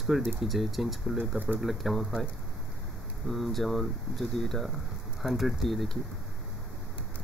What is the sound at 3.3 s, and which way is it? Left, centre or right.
Speech, centre.